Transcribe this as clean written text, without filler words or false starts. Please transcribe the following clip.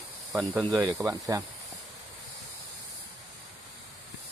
Phần thân rơi để các bạn xem.